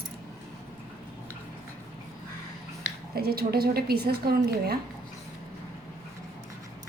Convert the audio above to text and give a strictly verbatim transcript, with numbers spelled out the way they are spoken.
त्याचे छोटे छोटे पीसेस करून घेऊया.